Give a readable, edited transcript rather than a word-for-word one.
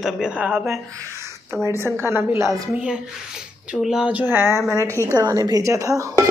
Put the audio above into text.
तबीयत ख़राब है तो मेडिसिन खाना भी लाजमी है। चूल्हा जो है मैंने ठीक करवाने भेजा था।